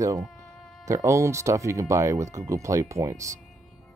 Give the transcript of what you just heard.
Their own stuff you can buy with Google Play points.